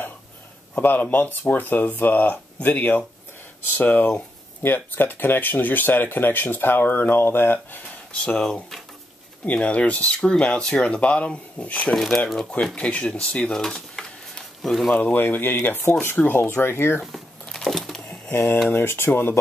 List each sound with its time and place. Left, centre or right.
0.7 s speech: left
9.4 s speech: left
11.9 s speech: centre
12.7 s speech: centre
13.5 s a sound: centre
15.1 s speech: left
16.2 s speech: left
16.5 s speech: left
17.0 s crumpling: centre
17.6 s typing: centre
18.3 s speech: left